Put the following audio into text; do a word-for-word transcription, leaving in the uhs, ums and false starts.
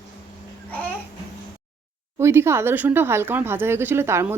ওইদিকে আদা রসুনটাও হালকা আমার ভাজা হয়ে গেছিলো, তার মধ্যে।